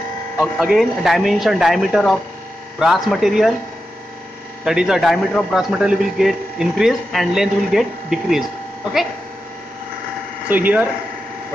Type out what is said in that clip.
Again, dimension, diameter of brass material, that is, the diameter of brass material will get increased and length will get decreased. Okay, so here.